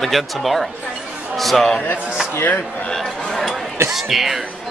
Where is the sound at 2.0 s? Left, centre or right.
Centre.